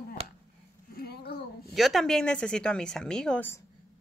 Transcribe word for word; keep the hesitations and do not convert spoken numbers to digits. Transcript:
Yo también necesito a mis amigos.